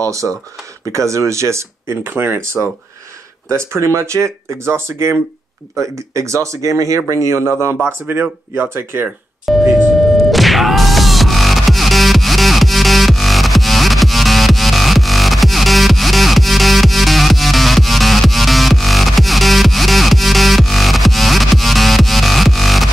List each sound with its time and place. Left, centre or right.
0.0 s speech: right
7.8 s speech: right
9.5 s music: centre